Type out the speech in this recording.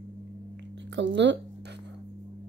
Like a loop.